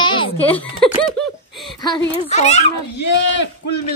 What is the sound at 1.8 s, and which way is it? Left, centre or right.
Speech, centre.